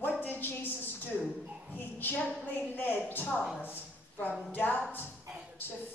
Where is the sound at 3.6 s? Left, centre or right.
Left.